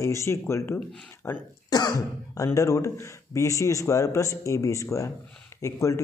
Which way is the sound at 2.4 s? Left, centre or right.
Left.